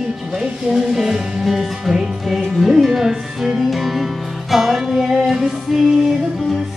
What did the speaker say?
Each waking day in this great big New York City, hardly ever see the blue.